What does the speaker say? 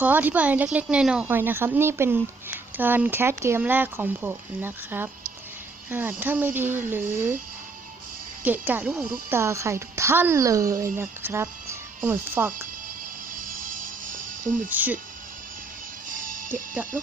ขออธิบายเล็กๆน้อยๆนะครับ นี่เป็นการ cast เกมแรกของผมนะครับถ้าไม่ดีหรือ เกะกะลูกหูลูกตาใครทุกท่านเลยนะครับ Oh my fuck Oh my shit เกะกะลูก